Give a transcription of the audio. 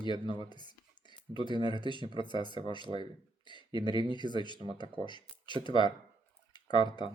Поєднуватись. Тут і енергетичні процеси важливі. І на рівні фізичному також. Четвер. Карта.